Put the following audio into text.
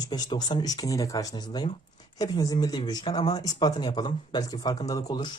5 90 üçgeniyle karşınızdayım. Hepimizin bildiği bir üçgen ama ispatını yapalım. Belki farkındalık olur.